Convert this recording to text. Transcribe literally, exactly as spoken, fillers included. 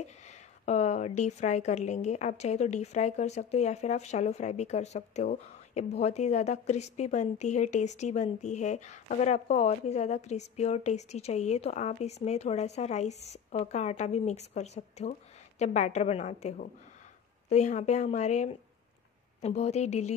Deep fry कर लेंगे। आप चाहे तो डीप फ्राई कर सकते हो या फिर आप शैलो फ्राई भी कर सकते हो। ये बहुत ही ज़्यादा क्रिस्पी बनती है, टेस्टी बनती है। अगर आपको और भी ज़्यादा क्रिस्पी और टेस्टी चाहिए तो आप इसमें थोड़ा सा राइस का आटा भी मिक्स कर सकते हो जब बैटर बनाते हो। तो यहाँ पे हमारे बहुत ही डिली।